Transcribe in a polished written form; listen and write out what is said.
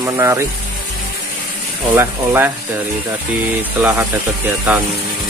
Menarik oleh-oleh dari tadi telah ada kegiatan.